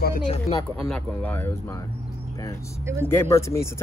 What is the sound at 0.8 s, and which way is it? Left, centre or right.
Speech, centre.